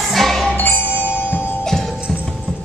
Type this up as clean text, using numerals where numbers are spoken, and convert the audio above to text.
(no speech)